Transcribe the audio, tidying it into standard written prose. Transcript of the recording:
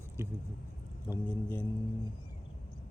ลมเย็นๆ